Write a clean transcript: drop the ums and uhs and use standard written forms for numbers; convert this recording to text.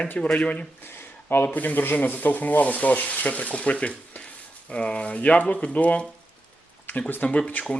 В районі. Але потім дружина зателефонувала, сказала, що ще треба купити яблук до якусь там випічку.